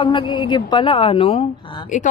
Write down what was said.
Ang nag-iigib pala, ano? Ha? Ikaw.